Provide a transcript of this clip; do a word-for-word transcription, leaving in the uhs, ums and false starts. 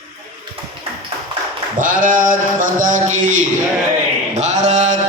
Bharat మాతాకి, భారత్.